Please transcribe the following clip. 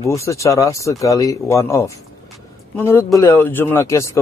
Secara sekali one-off. Menurut beliau, jumlah kes.